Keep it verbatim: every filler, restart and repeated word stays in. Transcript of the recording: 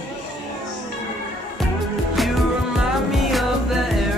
You remind me of the air.